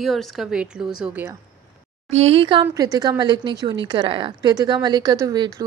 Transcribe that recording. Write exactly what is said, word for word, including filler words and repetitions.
और उसका weight lose हो गया। यही काम कृतिका मलिक ने क्यों नहीं कराया? कृतिका मलिक का तो वेट लूज़।